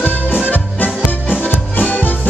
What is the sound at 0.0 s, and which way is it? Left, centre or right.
Music, left.